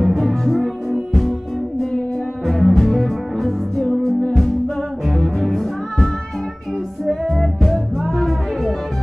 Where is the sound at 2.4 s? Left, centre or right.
Centre.